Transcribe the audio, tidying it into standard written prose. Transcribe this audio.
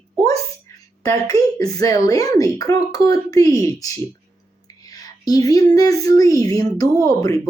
Ось такий зелений крокодильчик. І він не злий, він добрий.